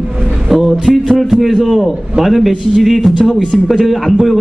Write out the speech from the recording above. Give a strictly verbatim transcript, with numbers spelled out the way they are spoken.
어, 트위터를 통해서 많은 메시지들이 도착하고 있습니까? 제가 안 보여.